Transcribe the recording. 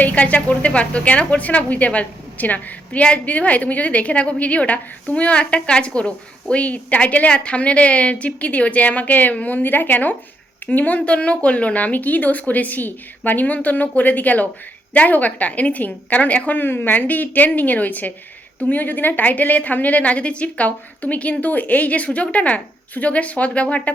এই কাজটা করতে পারতো, কেন করছে না বুঝতে পারছি না। প্রিয়া দিদিভাই, তুমি যদি দেখে থাকো ভিডিওটা, তুমিও একটা কাজ করো, ওই টাইটেলে আর থাম্বনেলে চিপকি দিও যে আমাকে মন্দিরা কেন নিমন্তন্ন করলো না, আমি কী দোষ করেছি, বা নিমন্তন্ন করে দি গেল, যাই হোক একটা এনিথিং। কারণ এখন ম্যান্ডি ট্রেন্ডিংয়ে রয়েছে। তুমিও যদি না টাইটেলে থাম্বনেলে না যদি চিপকাও, তুমি কিন্তু এই যে সুযোগটা না, সুযোগের সৎ ব্যবহারটা।